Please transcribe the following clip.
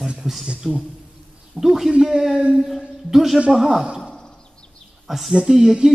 Церкву святу. Духів є дуже багато, а святі є ті,